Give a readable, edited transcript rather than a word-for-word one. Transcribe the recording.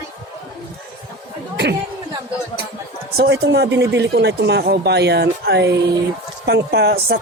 So itong mga binibili ko na ito, mga kaubayan, ay pangpa sa